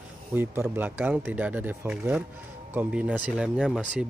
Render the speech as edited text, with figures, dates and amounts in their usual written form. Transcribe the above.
Wiper belakang tidak ada defogger. Kombinasi lemnya masih